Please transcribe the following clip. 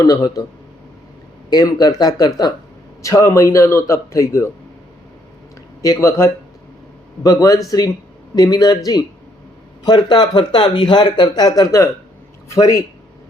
ન હતો. એમ કરતા કરતા 6 મહિનાનો તપ થઈ ગયો. એક વખત ભગવાન શ્રી નેમિનાથજી ફરતા ફરતા, વિહાર કરતા કરતા ફરી